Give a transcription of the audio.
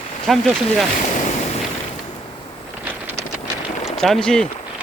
참 좋습니다. 잠시.